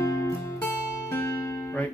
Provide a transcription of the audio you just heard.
Right?